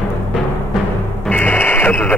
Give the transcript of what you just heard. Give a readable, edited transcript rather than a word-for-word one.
This is the